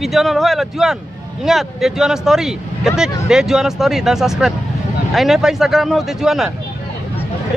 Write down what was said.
Video nahu doho la Juan. Ingat, De Juana Story. Ketik De Juana Story dan subscribe. Aina nefa Instagram nahu De Juana.